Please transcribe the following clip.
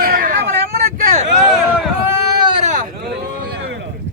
அண்ணாமலை அம்மனுக்கு.